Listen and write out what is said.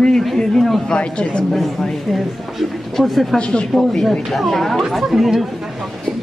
Vino Vai, ce-ți îmbrățișez. Poți să faci o poză?